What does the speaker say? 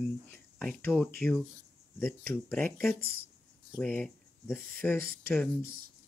I taught you the two brackets where the first terms